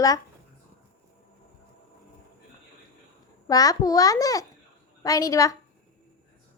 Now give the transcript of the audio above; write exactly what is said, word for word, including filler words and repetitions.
വാ വാ, പോവാന്ന്. വാ, എണീറ്റ് വാ.